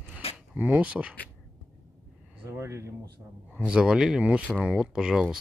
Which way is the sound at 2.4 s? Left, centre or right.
Right.